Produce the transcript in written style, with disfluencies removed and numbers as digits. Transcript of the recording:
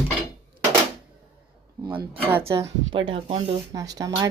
ಒಂದು ಸಾಚ ಪಡ್ಡು ಹಾಕ್ಕೊಂಡು ನಾಷ್ಟ ಮಾಡಿ.